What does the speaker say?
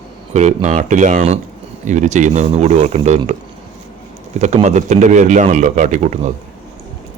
ഒരു നാട്ടിലാണ് ഇവർ ചെയ്യുന്നതെന്ന് കൂടി ഓർക്കേണ്ടതുണ്ട്. ഇതൊക്കെ മതത്തിന്റെ പേരിലാണല്ലോ കാട്ടിക്കൂട്ടുന്നത്.